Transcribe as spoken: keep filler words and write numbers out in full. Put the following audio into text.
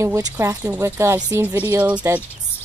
Witchcraft and Wicca. I've seen videos that